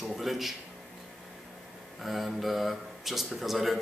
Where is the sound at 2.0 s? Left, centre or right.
Centre.